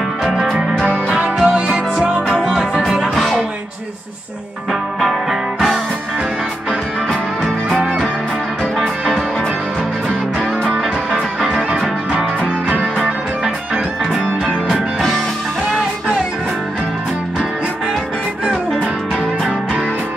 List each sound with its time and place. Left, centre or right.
0.2 s music: centre
0.8 s music: right
1.4 s music: right
3.0 s music: centre
7.7 s music: centre
14.7 s music: centre